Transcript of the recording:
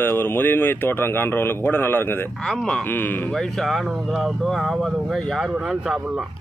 ஒரு முதுமை தோற்றம் காண்றவங்களுக்கு கூட நல்லா இருக்குது. ஆமாம், வயசு ஆனவங்களாகட்டும் ஆகாதவங்க யார் வேணாலும் சாப்பிடலாம்.